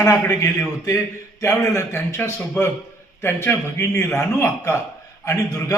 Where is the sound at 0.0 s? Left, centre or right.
Left.